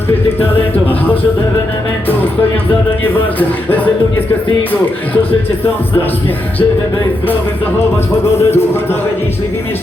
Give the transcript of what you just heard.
Skrytych talentów, pośród ewenementów spełniam zadanie ważne, SLU nie z castingu, to życie stąd znasz mnie, żeby być zdrowym, zachować pogodę ducha, nawet jeśli w imię.